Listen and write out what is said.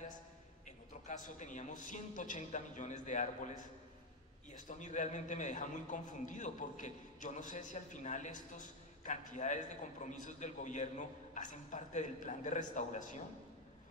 En otro caso teníamos 180 millones de árboles. Y esto a mí realmente me deja muy confundido, porque yo no sé si al final estas cantidades de compromisos del gobierno hacen parte del plan de restauración.